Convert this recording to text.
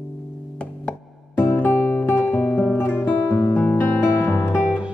(no speech)